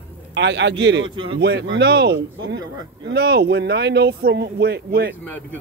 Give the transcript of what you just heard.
I get it. When 9-0 from when.